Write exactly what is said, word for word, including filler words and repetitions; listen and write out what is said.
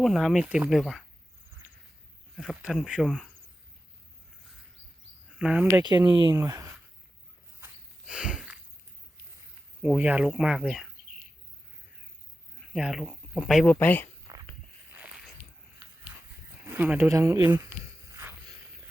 น้ำไม่เต็มเลยว่ะ นะครับท่านผู้ชม น้ำได้แค่นี้เองว่ะ โอ้ยาลุกมากเลย ยาลุกบ่ไปบ่ไป มาดูทางอื่น